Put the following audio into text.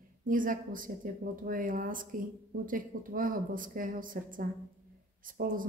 Nech zakúsia teplo Tvojej lásky, útechu Tvojho boského srdca. Spolu s